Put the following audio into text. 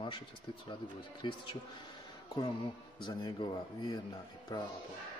Čestitu Radivoju Kristiću, kojom mu za njegova vjerna i prava.